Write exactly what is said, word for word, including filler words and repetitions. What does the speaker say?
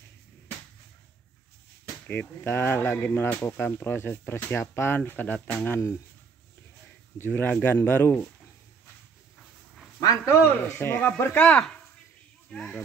Kita lagi melakukan proses persiapan kedatangan juragan baru. Mantul, semoga berkah. Semoga.